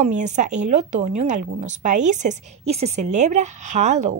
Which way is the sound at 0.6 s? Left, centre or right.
Right.